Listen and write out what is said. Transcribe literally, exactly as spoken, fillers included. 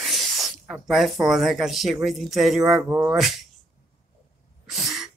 Rapaz, é foda, né, cara? Chegou aí do interior agora.